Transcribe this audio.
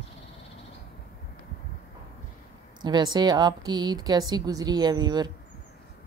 वैसे आपकी ईद कैसी गुजरी है व्यूअर?